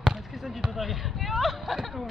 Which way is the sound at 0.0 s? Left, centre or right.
Right.